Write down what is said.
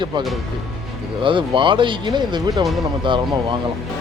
பார்க்குறதுக்கு இது, அதாவது வாடகைக்குன்னு இந்த வீட்டை வந்து நம்ம தாராளமாக வாங்கலாம்.